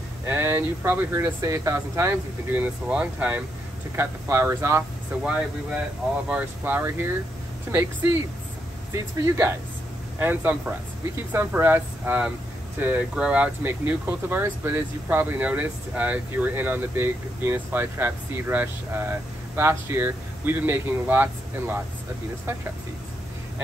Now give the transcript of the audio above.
And you've probably heard us say 1,000 times, we've been doing this a long time, to cut the flowers off. So why have we let all of ours flower here? To make seeds. Seeds for you guys, and some for us. We keep some for us to grow out to make new cultivars, but as you probably noticed, if you were in on the big Venus flytrap seed rush last year, we've been making lots and lots of Venus flytrap seeds.